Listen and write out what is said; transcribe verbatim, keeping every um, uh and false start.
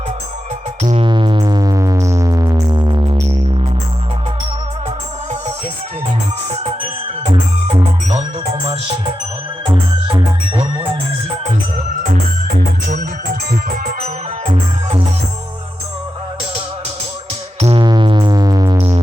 S K Remix, Nandakumar Sen, Barman music present, Chandipur থেকে।